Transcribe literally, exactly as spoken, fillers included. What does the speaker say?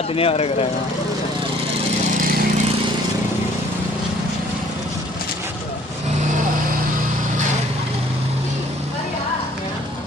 பார்த்துனே வரக்கிறாங்க.